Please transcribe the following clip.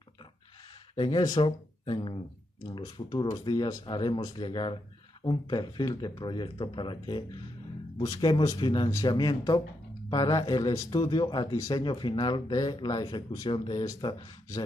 En eso, en los futuros días haremos llegar un perfil de proyecto para que busquemos financiamiento para el estudio a diseño final de la ejecución de esta.